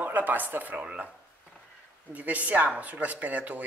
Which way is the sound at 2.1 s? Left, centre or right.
Right.